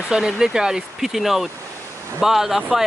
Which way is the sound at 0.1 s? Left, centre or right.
Centre.